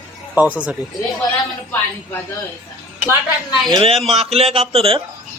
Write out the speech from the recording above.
पावसासाठी. पाणी. हे बे, माकल्या कापतात.